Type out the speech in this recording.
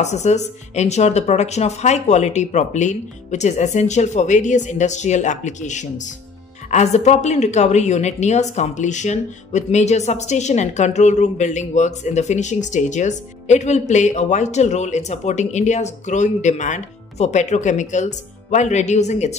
Processes ensure the production of high-quality propylene, which is essential for various industrial applications. As the propylene recovery unit nears completion, with major substation and control room building works in the finishing stages, it will play a vital role in supporting India's growing demand for petrochemicals while reducing its